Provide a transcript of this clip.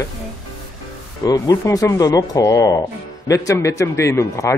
네. 물풍선도 놓고 몇 점 몇 점 돼 있는.